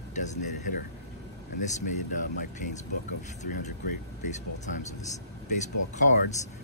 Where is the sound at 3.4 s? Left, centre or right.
Left.